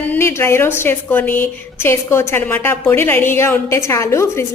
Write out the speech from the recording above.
అన్ని dry roast చేసుకొని చేసుకోవచ్చు అనమాట. ఆ పొడి రెడీగా ఉంటే చాలు. ఫ్రిడ్జ్.